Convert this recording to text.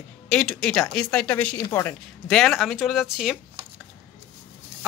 এই স্লাইডটা বেশি ইম্পর্টেন্ট। দেন আমি চলে যাচ্ছি।